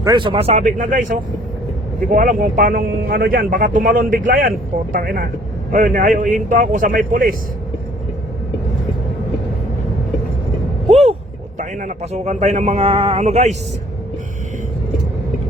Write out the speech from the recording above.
Guys, sumasabit na guys, oh. Hindi ko alam kung paano ano dyan. Baka tumalon bigla yan. Putang ina. Ayun, ayaw, hinto ako sa may pulis. Woo! Putang ina, napasukan tayo ng mga ano guys.